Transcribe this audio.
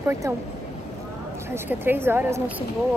Portão. Acho que é 3 horas nosso voo.